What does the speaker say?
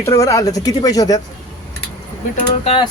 मीटरवर आलं तर किती पैसे होत्यात? मीटरवर काय?